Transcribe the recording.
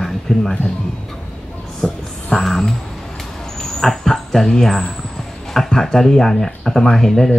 ารขึ้นมาทันที 3อัตถจริยา อัตถจริยาเนี่ยอาตมาเห็นได้เลย